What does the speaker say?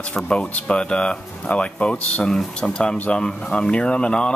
That's for boats, but I like boats, and sometimes I'm near them and on